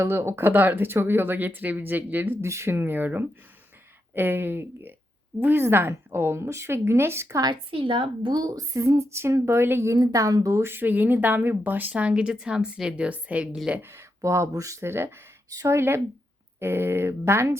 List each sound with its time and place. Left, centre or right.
0.0 s speech: right
2.4 s a woman's voice: right
7.3 s a woman's voice: right
10.0 s speech: right
10.6 s speech: right
14.2 s speech: right
14.8 s a woman's voice: right
15.4 s a woman's voice: right